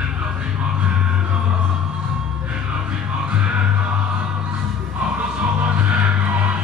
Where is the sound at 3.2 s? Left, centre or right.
Right.